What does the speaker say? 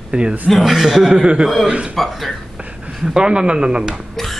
Any of this stuff. It's a Pop-Tart. Oh, no, no, no, no, no.